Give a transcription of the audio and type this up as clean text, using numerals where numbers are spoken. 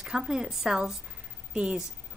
A company that sells these